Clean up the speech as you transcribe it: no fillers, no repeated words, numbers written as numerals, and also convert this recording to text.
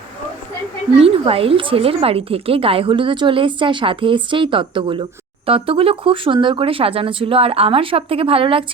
Meanwhile ছেলের বাড়ি থেকে গায়ে হলুদও চলে এসছে, আর সাথে এসছে এই তত্ত্বগুলো। তত্ত্বগুলো খুব সুন্দর করে সাজানো ছিল, আর আমার সব থেকে ভালো লাগছে।